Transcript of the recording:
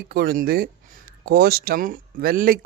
கொழுந்து, கோஷ்டம், வெள்ளை.